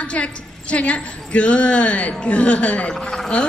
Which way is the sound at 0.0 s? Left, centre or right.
Left.